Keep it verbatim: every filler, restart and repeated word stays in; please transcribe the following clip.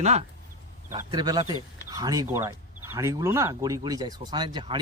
না রাত্রের বেলাতে হাঁড়ি গড়ায়, হাঁড়িগুলো না গড়ি গড়ি যায়, শ্মশানের যে হাঁড়ি।